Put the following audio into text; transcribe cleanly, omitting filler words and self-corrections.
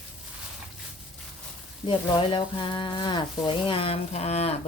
เรียบร้อยแล้วค่ะ สวยงามค่ะ